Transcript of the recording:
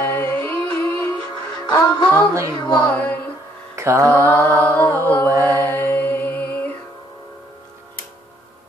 I'm only one call away.